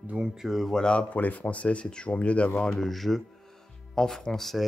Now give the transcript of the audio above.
Donc voilà, pour les Français, c'est toujours mieux d'avoir le jeu en français.